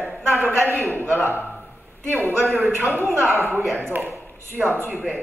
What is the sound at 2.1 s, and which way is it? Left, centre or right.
A man's voice, right.